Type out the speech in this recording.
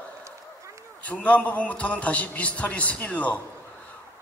중간 부분부터는 다시 미스터리 스릴러.